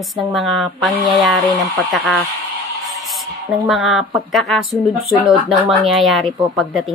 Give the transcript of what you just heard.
Ng mga pangyayari ng mga pagkakasunod-sunod ng mangyayari po pagdating.